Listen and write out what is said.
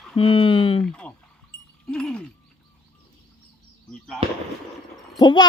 มีปลา ผมว่า